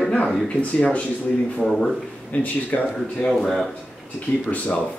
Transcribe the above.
Now you can see how she's leaning forward and she's got her tail wrapped to keep herself.